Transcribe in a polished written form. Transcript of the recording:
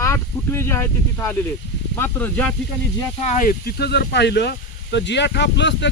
8 फुटवे जे आहेत ते तिथं आलेले आहेत. मात्र ज्या ठिकाणी जियाठा आहे तिथं जर पाहिलं तर जियाठा प्लस त्या.